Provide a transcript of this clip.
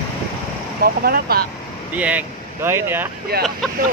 Mau kemana, Pak? Dieng, doain ya. Iya.